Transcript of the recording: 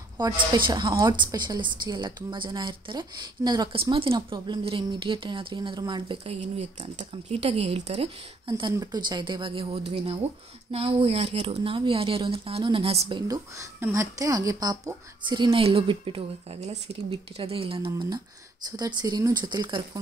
Heart specialist ಎಲ್ಲ ತುಂಬ ಜನ ಇರ್ತಾರೆ. ಏನಾದರೂ ಅಕಸ್ಮಾತ್ ಏನೋ ಪ್ರಾಬ್ಲಮ್ ಇದ್ದರೆ ಇಮಿಡಿಯೇಟ್ ಏನಾದರೂ ಮಾಡಬೇಕಾ ಏನು ಎತ್ತ ಅಂತ ಕಂಪ್ಲೀಟಾಗಿ ಹೇಳ್ತಾರೆ ಅಂತ ಅಂದ್ಬಿಟ್ಟು ಜಯದೇವಾಗೆ ಹೋದ್ವಿ ನಾವು. ನಾವು ಯಾರ್ಯಾರು ಅಂದರೆ ನಾನು, ನನ್ನ ಹಸ್ಬೆಂಡು, ನಮ್ಮ ಅತ್ತೆ, ಹಾಗೆ ಪಾಪು. ಸಿರಿನ ಎಲ್ಲೂ ಬಿಟ್ಬಿಟ್ಟು ಹೋಗೋಕ್ಕಾಗಲ್ಲ, ಸಿರಿ ಬಿಟ್ಟಿರೋದೇ ಇಲ್ಲ ನಮ್ಮನ್ನು. ಸೊ that ಸಿರಿನೂ ಜೊತೇಲಿ ಕರ್ಕೊಂಡು.